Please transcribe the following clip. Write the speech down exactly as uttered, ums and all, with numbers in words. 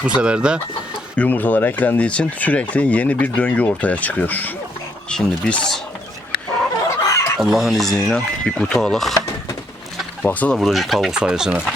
Bu sefer de yumurtalar eklendiği için sürekli yeni bir döngü ortaya çıkıyor. Şimdi biz Allah'ın izniyle bir kutu alak. Baksana buradaki tavuk sayısına.